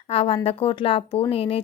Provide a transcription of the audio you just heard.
ఆ 100 కోట్ల అప్పు నేనే.